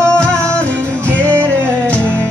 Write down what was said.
Out and get her.